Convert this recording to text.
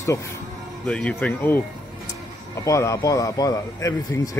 Stuff that you think, oh, I buy that, I buy that, I buy that. Everything's here.